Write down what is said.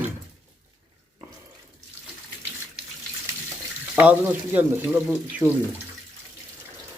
Ağzına su gelmesin la, bu şey oluyor.